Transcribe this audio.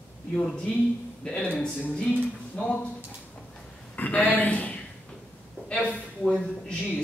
Your D, the elements in D naught, and F with G.